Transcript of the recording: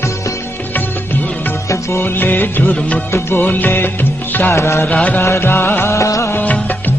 झुरमुट बोले झुरमुट बोले शारा रा रा रा।